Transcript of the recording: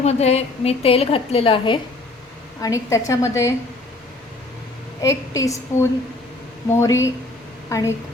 मध्ये मी तेल घातलेलं आहे आणि त्याच्यामध्ये 1 टीस्पून मोहरी आणि.